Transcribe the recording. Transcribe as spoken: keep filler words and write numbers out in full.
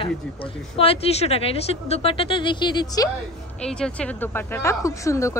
পঁয়ত্রিশশো টাকা। এটার সাথে দোপাট্টাটা দেখিয়ে দিচ্ছি। এই যে হচ্ছে এটা দোপাট্টাটা, খুব সুন্দর করে।